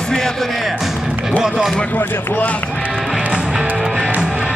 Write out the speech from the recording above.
Аплодисментами. Вот он выходит, Влад.